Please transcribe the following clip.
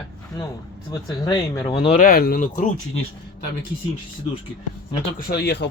Ну, це Греймер, воно реально, ну, круче, ніж там якісь інші сідушки. Я тільки що їхав.